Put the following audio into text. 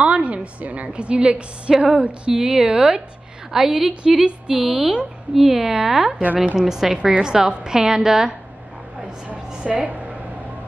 On him sooner because you look so cute. Are you the cutest thing? Yeah. Do you have anything to say for yourself, Panda? I just have to say,